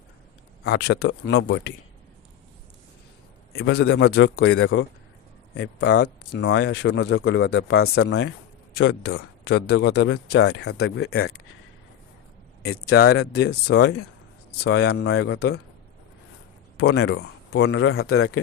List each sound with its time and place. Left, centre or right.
0.6 s speech: left
3.5 s speech: left
11.0 s speech: left
13.1 s speech: left
16.7 s speech: left